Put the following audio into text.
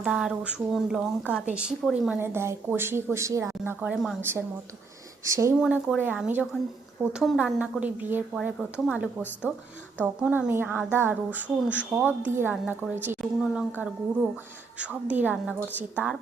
আদা, রসুন, লঙ্কা বেশি পরিমাণে দেয়, কষিয়ে কষিয়ে রান্না করে মাংসের মতো। সেই মনে করে আমি যখন প্রথম রান্না করি, বিয়ের পরে প্রথম আলু পোস্ত, তখন আমি আদা, রসুন সব দিয়ে রান্না করেছি, শুকনো লঙ্কার গুঁড়ো সব দিয়ে রান্না করছি। তার।